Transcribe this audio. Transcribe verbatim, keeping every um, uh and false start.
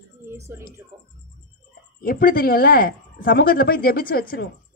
சொல்லிட்டு இருக்கோம். எப்படி தெரியும்ல, சமூகத்துல போய் ஜெபிச்சு வச்சிருவோம்.